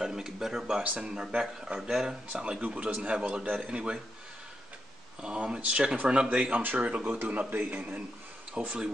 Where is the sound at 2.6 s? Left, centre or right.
Right.